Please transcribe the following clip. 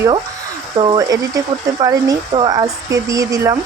তো এডিটে করতে পারিনি, তো আজকে দিয়ে দিলাম।